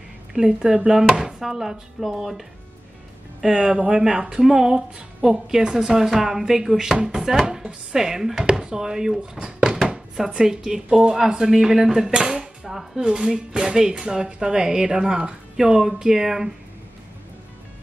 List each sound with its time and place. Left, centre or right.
0.3 s speech: right
3.4 s speech: centre
10.1 s speech: centre; by 15.3 s right
15.6 s speech: centre